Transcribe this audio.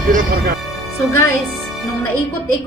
So guys, nung naikot-ikot